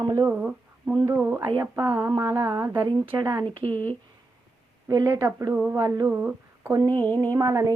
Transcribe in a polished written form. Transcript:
ముందు అయ్యప్ప మాల ధరించడానికి వెళ్ళేటప్పుడు వాళ్ళు కొన్ని నియమాలు.